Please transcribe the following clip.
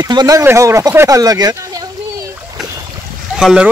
ꯅꯪ ꯂꯩꯍꯧꯔꯣ, ꯑꯩꯈꯣꯏ ꯍꯜꯂꯒꯦ꯫ ꯍꯜꯂꯔꯣꯏ꯫